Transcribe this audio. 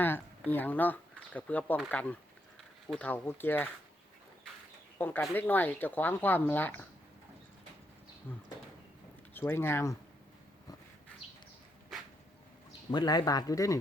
อหย่างเนาะก็เพื่อป้องกัน ผู้เฒ่าผู้แก่ ป้องกันเล็กน้อยเจะขวางความละ สวยงาม เหมือนหลายบาทอยู่เด้นี่